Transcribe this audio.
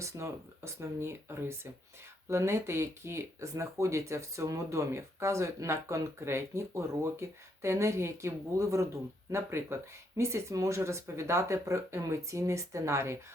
Основні риси. Планети, які знаходяться в цьому домі, вказують на конкретні уроки та енергії, які були в роду. Наприклад, місяць може розповідати про емоційний сценарій.